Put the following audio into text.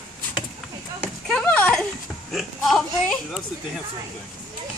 Come on, Aubrey. She loves to dance on things.